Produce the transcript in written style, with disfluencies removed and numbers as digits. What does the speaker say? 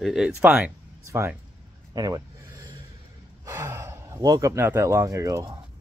It's fine. It's fine. Anyway, woke up not that long ago.